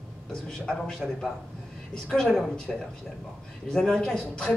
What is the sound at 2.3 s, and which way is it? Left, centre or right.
Speech, centre.